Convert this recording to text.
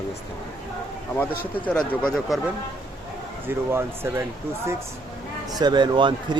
সংস্থা। আমাদের সাথে যারা যোগাযোগ করবেন 01726 713।